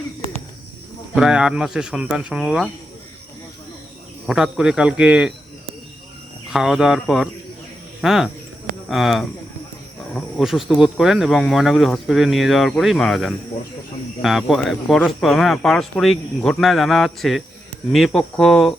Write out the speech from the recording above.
প্রায় 8 মাসের সন্তান সম্ভবা। হঠাৎ করে কালকে খাওয়া দাওয়ার পর, হ্যাঁ, অসুস্থ বোধ করেন এবং ময়নাগুড়ি হসপিটালে নিয়ে যাওয়ার পরেই মারা যান। হ্যাঁ, পারস্পরিক ঘটনায় জানা যাচ্ছে মেয়ে পক্ষ।